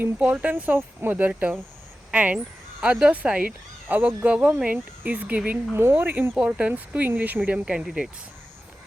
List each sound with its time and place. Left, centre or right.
0.2 s speech: right
5.5 s speech: right
7.6 s speech: centre